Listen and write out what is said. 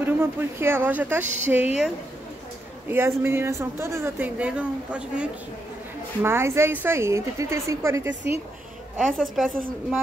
Por uma, porque a loja tá cheia e as meninas são todas atendendo, não pode vir aqui. Mas é isso aí, entre 35 e 45, essas peças.